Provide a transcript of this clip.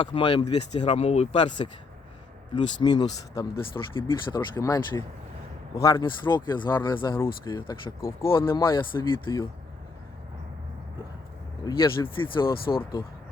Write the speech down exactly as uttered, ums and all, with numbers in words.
Так, маємо двісті грамовий персик, плюс-мінус, там десь трошки більше, трошки менший. В гарні сроки з гарною загрузкою. Так що в кого немає, совітую. Є живці цього сорту.